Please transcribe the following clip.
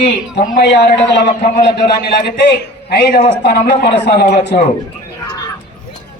96 అడుగుల 1 అంగుళ దూరాన్ని లాగితే 5వ స్థానంలో కొనసాగవచ్చు.